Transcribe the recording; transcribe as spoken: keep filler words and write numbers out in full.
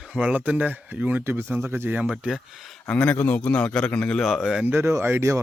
വെള്ളത്തിന്റെ യൂണിറ്റ് ബിസിനസ്സൊക്കെ ചെയ്യാൻ പറ്റിയ അങ്ങനെയൊക്കെ നോക്കുന്ന ആൾക്കാരൊക്കെ ഉണ്ടെങ്കിൽ ആ, എന്റെ ഒരു ഐഡിയ.